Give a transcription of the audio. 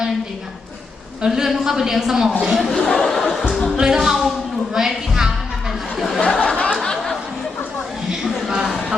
อนเด็กๆอะ แล้วเลือดไม่ค่อยไปเลี้ยงสมอง เลยต้องเอาหนุนไว้ที่เท้าให้มันเป็นไร บ้า